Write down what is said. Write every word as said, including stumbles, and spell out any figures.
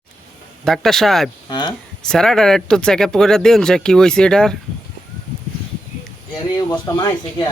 Doctor সাহেব, হ্যাঁ। স্যারাটার একটু চেক আপ করে দিন যে কি হয়েছে এটার। এর এই অবস্থা মাইছে কি?